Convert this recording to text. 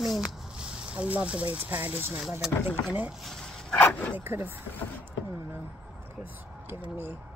I mean, I love the way it's packaged and I love everything in it. They could have, I don't know, could have given me.